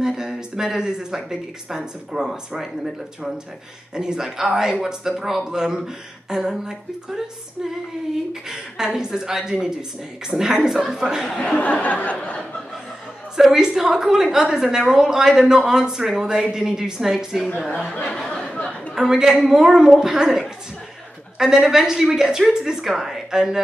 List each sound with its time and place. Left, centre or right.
0.0 s a woman's voice: centre
3.9 s a woman's voice: centre
8.3 s a woman's voice: centre
11.5 s a sound: left
13.4 s a woman's voice: centre
18.5 s chatter: left
18.9 s a woman's voice: centre